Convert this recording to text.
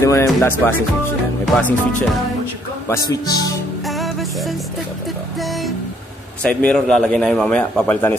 Mo na yung last passing switch yan. May passing switch yan. Pass switch. Side mirror lalagay na yun mamaya. Papalitan ni